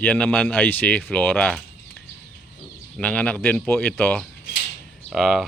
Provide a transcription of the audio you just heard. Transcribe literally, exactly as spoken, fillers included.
Yan naman ay si Flora. Nanganak din po ito. Ah,